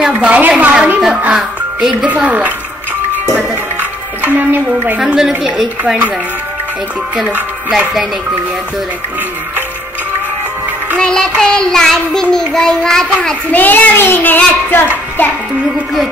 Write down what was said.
Wow करने था। हाँ, एक दफा हुआ मतलब इसमें हमने वो हम दोनों के एक पॉइंट गए, एक एक। चलो लाइफ लाइन एक गई है, अब दो लाइफ लाइन। मेरा तो लाइन भी नहीं गई वहाँ पे, हाथ मेरा भी नहीं गया। तुम लोगों की।